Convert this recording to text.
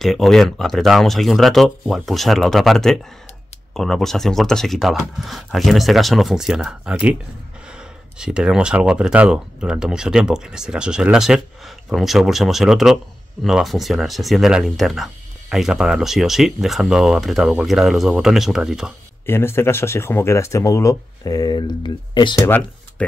Que o bien apretábamos aquí un rato o al pulsar la otra parte, con una pulsación corta se quitaba. Aquí en este caso no funciona. Aquí, si tenemos algo apretado durante mucho tiempo, que en este caso es el láser, por mucho que pulsemos el otro, no va a funcionar, se enciende la linterna. Hay que apagarlo sí o sí, dejando apretado cualquiera de los dos botones un ratito. Y en este caso así es como queda este módulo, el SVAL.